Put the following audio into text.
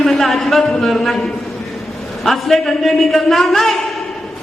म्हणलं, अजिबात होणार नाही, असले धंदे मी करणार नाही.